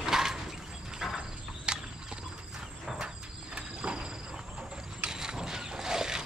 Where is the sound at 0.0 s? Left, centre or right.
Centre.